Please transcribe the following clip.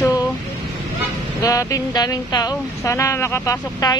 So, grabe, daming tao. Sana makapasok tayo.